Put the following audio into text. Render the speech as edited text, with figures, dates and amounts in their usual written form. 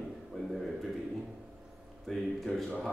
When they were a baby, they go to a